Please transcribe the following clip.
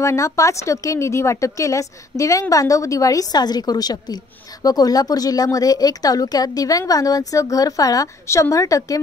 बांधवांना 5% निधी वाटप केल्यास दिव्यांग बांधव दिवाळी साजरी करू शकतील व कोल्हापूर जिल्ह्यामध्ये एक तालुक्यात दिव्यांग बांधवांचं घर फाळा 100%